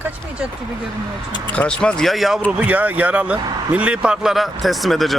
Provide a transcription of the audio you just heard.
Kaçmayacak gibi görünüyor çünkü. Kaçmaz ya yavru bu ya yaralı. Milli parklara teslim edeceğiz.